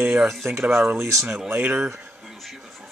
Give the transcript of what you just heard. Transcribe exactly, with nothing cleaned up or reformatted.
They are thinking about releasing it later.